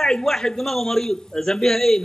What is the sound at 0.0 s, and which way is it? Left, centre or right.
A man's voice, centre.